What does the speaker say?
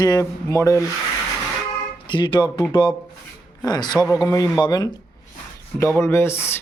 Model, 3 top, 2 top, হ্যাঁ, সব রকমেরই পাবেন। Double base.